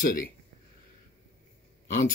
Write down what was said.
City. On.